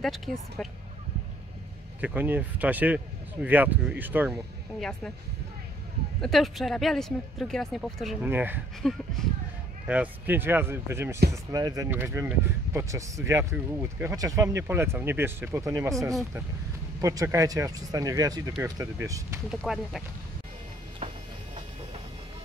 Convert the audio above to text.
Deczki jest super. Tylko nie w czasie wiatru i sztormu. Jasne. No to już przerabialiśmy, drugi raz nie powtórzymy. Nie. Teraz 5 razy będziemy się zastanawiać, zanim weźmiemy podczas wiatru łódkę. Chociaż wam nie polecam, nie bierzcie, bo to nie ma sensu. Poczekajcie, aż przestanie wiać i dopiero wtedy bierzcie. Dokładnie tak.